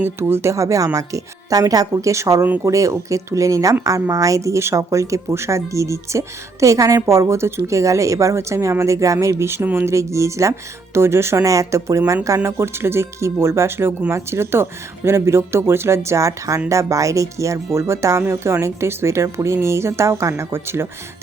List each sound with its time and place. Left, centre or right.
0.0 s speech: right